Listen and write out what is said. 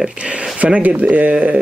فنجد.